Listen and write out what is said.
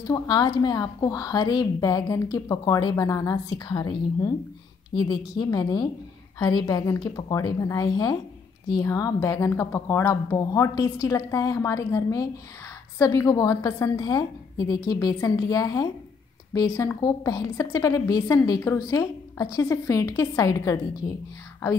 तो आज मैं आपको हरे बैगन के पकौड़े बनाना सिखा रही हूँ। ये देखिए, मैंने हरे बैगन के पकौड़े बनाए हैं। जी हाँ, बैगन का पकौड़ा बहुत टेस्टी लगता है, हमारे घर में सभी को बहुत पसंद है। ये देखिए, बेसन लिया है। बेसन को सबसे पहले बेसन लेकर उसे अच्छे से फेंट के साइड कर दीजिए। अब।